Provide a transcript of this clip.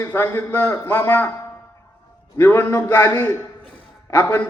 सांगितलं, मामा, निवडणूक झाली, आपण.